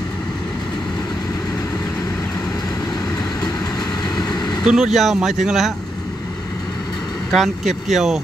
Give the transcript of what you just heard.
ต้นรถยาวหมายถึงอะไรฮะ การเก็บเกี่ยว